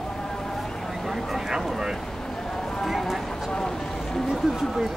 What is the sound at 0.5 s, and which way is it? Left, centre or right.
Vehicle, centre.